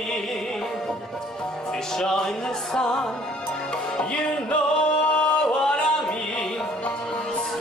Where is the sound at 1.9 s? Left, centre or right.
Centre.